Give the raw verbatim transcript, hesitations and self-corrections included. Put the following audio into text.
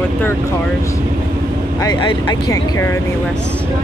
With their cars. I, I, I can't care any less.